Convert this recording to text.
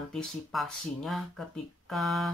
Antisipasinya ketika